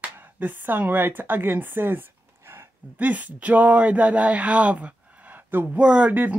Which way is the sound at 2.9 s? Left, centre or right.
Right.